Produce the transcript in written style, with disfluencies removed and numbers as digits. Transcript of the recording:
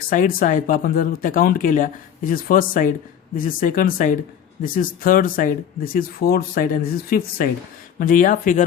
Sides आहेत. आपण जर त्या काउंट केल्या, this is first side, this is second side, this is third side, this is fourth side and this is fifth side. म्हणजे या figure.